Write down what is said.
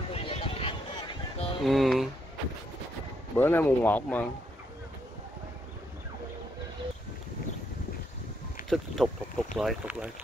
Ừ. Bữa nay mùng 1 mà. Thục thục thục lại, thục lại.